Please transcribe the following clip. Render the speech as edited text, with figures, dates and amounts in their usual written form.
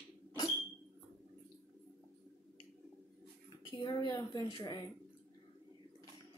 Kirby Adventure 1.